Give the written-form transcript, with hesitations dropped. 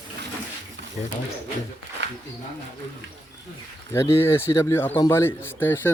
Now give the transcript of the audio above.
Okey. Jadi ACW Apam Balik Station.